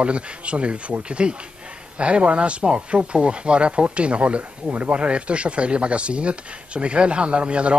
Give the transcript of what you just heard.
Som nu får kritik. Det här är bara några smakprov på vad Rapport innehåller. Omedelbart härefter så följer magasinet som ikväll handlar om general.